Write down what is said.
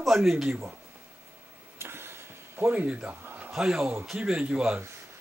받는 기고. 그런 게다. 하야오 기백이와.